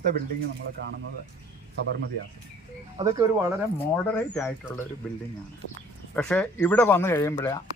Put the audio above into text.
Building നമ്മൾ കാണുന്നത് സബർമതി ആശ്രമം. അതൊക്കെ ഒരു വളരെ മോഡറേറ്റ് ആയിട്ടുള്ളൊരു ബിൽഡിംഗാണ്. പക്ഷേ ഇവിടെ വന്നു കഴിയുമ്പോഴേ